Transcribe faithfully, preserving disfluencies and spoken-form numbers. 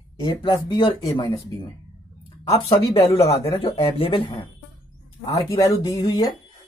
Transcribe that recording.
ए plus B और ए minus B में। आप सभी वैल्यू लगा देना जो अवेलेबल हैं। आर की वैल्यू दी हुई है।